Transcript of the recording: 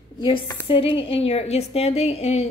You're standing in.